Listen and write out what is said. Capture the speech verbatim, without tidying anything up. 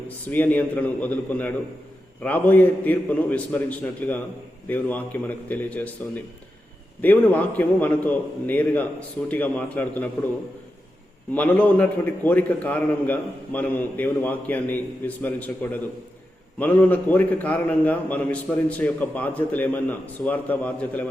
స్వీయ నియంత్రణను వదులుకున్నాడు. రాబోయే తీర్పును విస్మరించినట్లుగా దేవుని వాక్యం మనకు తెలియజేస్తుంది. దేవుని వాక్యము మనతో నేరుగా సూటిగా మాట్లాడుతున్నప్పుడు మనలో ఉన్నటువంటి కోరిక కారణంగా మనము దేవుని వాక్యాన్ని విస్మరించకూడదు. మనలో ఉన్న కోరిక కారణంగా మనం విస్మరించే యొక్క బాధ్యతలు ఏమన్నా, సువార్త బాధ్యతలు ఏమన్నా.